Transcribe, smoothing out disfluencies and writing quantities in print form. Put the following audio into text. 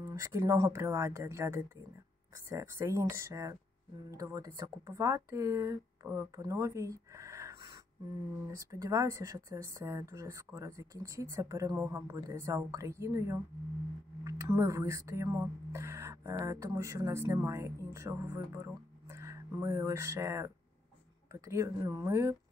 шкільного приладдя для дитини. Все інше доводиться купувати по новій. Сподіваюся, що це все дуже скоро закінчиться. Перемога буде за Україною. Ми вистоїмо, тому що в нас немає іншого вибору. Ми лише потрібно, ми.